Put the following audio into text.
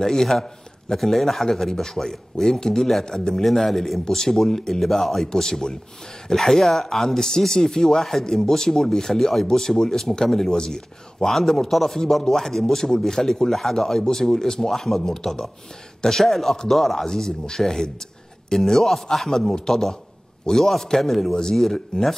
نلاقيها، لكن لقينا حاجة غريبة شوية، ويمكن دي اللي هتقدم لنا لل impossible اللي بقى i possible. الحقيقة عند السيسي في واحد impossible بيخليه i possible اسمه كامل الوزير، وعند مرتضى في برضه واحد impossible بيخلي كل حاجة i possible اسمه أحمد مرتضى. تشاء الأقدار عزيزي المشاهد انه يقف أحمد مرتضى ويقف كامل الوزير نفس.